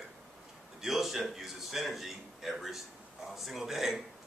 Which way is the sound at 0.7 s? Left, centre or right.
Centre.